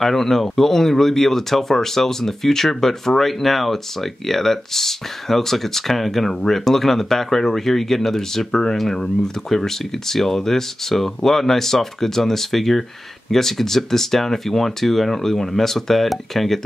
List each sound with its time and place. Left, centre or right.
0.0 s speech: centre
8.5 s speech: left